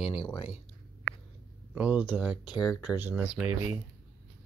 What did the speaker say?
Anyway, all the characters in this movie.